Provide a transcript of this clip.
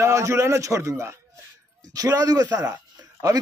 जुड़ा ना छोड़ दूंगा, छुड़ा दूंगा सारा। अभी।